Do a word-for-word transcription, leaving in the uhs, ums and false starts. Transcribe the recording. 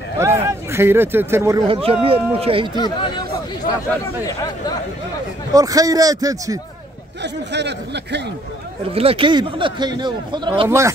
خيرات تنوريوها لجميع المشاهدين. والخيرات هادشي. اش من خيرات؟ الغلا كاين. الغلا كاين. الغلا كاين والخضره. الله.